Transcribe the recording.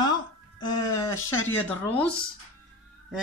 الشعرية د الروز.